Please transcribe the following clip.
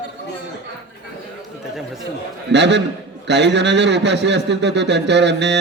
नाही, पण काही जण जर उपाशी असतील तर तो त्यांच्यावर अन्याय.